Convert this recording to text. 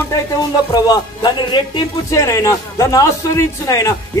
అయితే ఉందో ప్రభా, దాన్ని రెట్టింపు చేయనైనా, దాన్ని ఆస్వాదించినైనా.